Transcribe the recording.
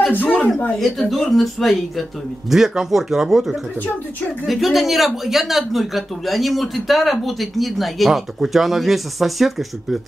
Это дурно своей готовить. Две конфорки работают хотя бы? Да что-то не работает. Я на одной готовлю. Они, может, и та работает, не знаю. А, так у тебя она вместе с соседкой, что ли?